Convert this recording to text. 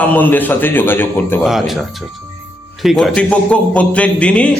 ব্রাহ্মণদের সাথে যোগাযোগ করতে পারবে। আচ্ছা আচ্ছা আচ্ছা, ঠিক আছে। কর্তৃপক্ষ প্রত্যেক দিনই।